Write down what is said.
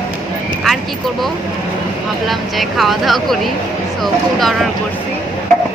আর কি করব, ভাবলাম যে খাওয়া দাওয়া করি, so food order করছি।